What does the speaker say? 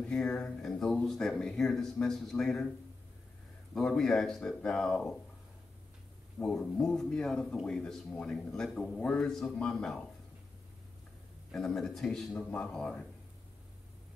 Here and those that may hear this message later. Lord, we ask that thou will remove me out of the way this morning and let the words of my mouth and the meditation of my heart.